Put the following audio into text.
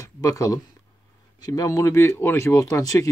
Bakalım. Şimdi ben bunu bir 12 volttan çekeceğim.